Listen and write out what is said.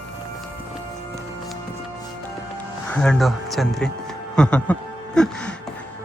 കണ്ടോ ചന്ദ്രൻ.